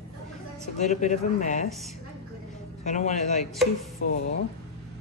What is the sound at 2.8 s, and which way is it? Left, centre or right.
Speech, left.